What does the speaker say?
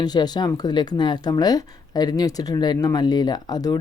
അതിന് ശേഷം നമുക്കിതിലേക്ക് നേരത്തെ നമ്മൾ അരിഞ്ഞു വെച്ചിട്ടുണ്ടായിരുന്ന മല്ലിയില അതുകൂടി.